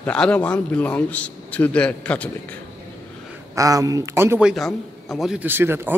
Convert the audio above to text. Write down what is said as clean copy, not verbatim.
The other one belongs to the Catholic. On the way down, I want you to see that on